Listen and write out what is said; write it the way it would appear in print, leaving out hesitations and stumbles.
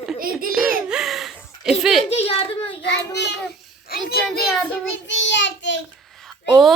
Edilin. Efe. İlk önce yardım. İlk önce yardım. O.